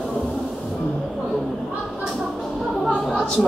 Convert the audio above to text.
아침.